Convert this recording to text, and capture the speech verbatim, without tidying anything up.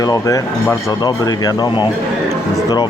Bardzo dobry, wiadomo, zdrowy.